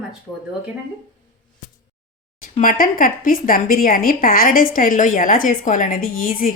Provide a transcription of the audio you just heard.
మర్చిపోవద్దు, ఓకేనండి. Mutton cut piece dum biryani Paradise స్టైల్లో ఎలా చేసుకోవాలనేది ఈజీగా.